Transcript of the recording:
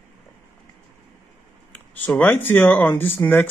So right here on this next